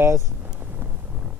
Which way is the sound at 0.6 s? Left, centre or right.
Right.